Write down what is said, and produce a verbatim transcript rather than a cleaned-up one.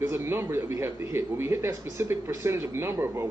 There's a number that we have to hit. When we hit that specific percentage of number of our